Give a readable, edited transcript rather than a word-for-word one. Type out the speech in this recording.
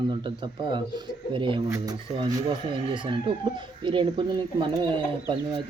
ఉంటుంది తప్ప వేరే ఏముండదు. సో అందుకోసం ఏం చేశానంటే ఇప్పుడు ఈ రెండు పుంజులకి మనమే పందెం అయితే.